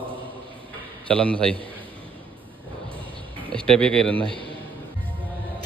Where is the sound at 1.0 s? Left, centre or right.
Centre.